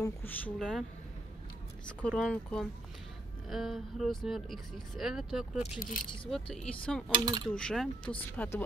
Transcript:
Koszulę z koronką, rozmiar XXL, to akurat 30 zł i są one duże. Tu spadła.